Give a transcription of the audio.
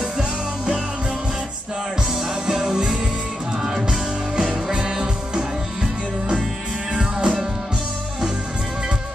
Down, down, don't let's start. I've got a weak heart. I get around, how you get around.